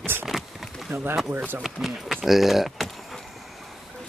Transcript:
Now that wears out nails. Yeah.